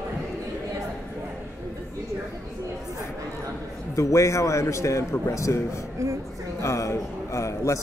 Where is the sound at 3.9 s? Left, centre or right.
Left.